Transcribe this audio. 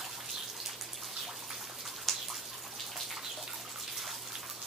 (no speech)